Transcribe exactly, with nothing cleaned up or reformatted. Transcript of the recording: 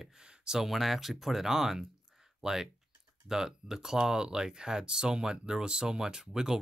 So when I actually put it on, like the, the claw like had so much, there was so much wiggle.